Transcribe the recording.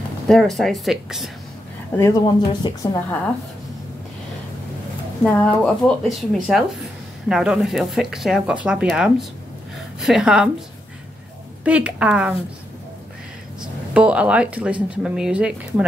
They're a size 6 and the other ones are a 6.5. Now I bought this for myself. Now I don't know if it'll fix it. I've got flabby arms, fit arms, big arms. But I like to listen to my music when